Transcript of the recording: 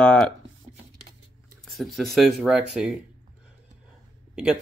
Since this is Rexy, you get